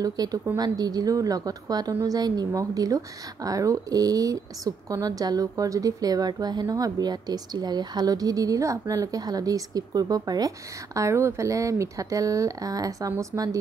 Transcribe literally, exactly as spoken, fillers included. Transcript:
কেইটুকুৰমান দি দিলোঁ, লগত সোৱাদ অনুযায়ী নিমখ দিলোঁ। আৰু এই চুপকণত জালুকৰ যদি ফ্লেভাৰটো আহে নহয়, বিৰাট টেষ্টি লাগে। হালধি দি দিলোঁ, আপোনালোকে হালধি স্কিপ কৰিব পাৰে। আৰু এইফালে মিঠাতেল এচামুচমান দি।